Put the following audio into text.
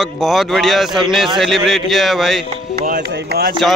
बहुत बढ़िया सबने सेलिब्रेट किया है भाई। बहुत सही, बहुत।